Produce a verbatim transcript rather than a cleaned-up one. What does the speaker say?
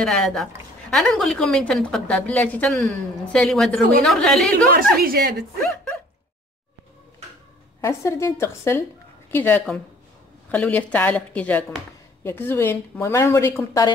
هذا. أنا نقول لكم من تنتقدى بلاتي تنساليو هاد الروينه ونرجع لكم. ال marché اللي جابت. ها السردين تغسل كي جاكم، خلوا لي في التعاليق كي جاكم، ياك زوين. المهم أنا نوريكم الطريقة.